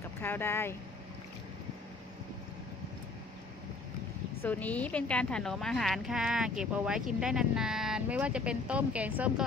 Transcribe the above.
กับข้าวได้ สูตรนี้เป็นการถนอมอาหารค่ะ เก็บเอาไว้กินได้นานๆ ไม่ว่าจะเป็นต้มแกงส้มก็